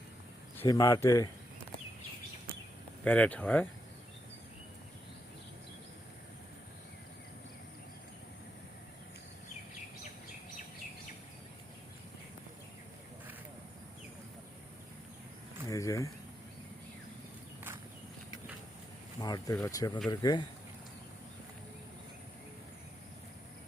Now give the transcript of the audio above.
সেই মাঠে প্যারেড হয়। এই যে মাঠ দেখাচ্ছি আপনাদেরকে।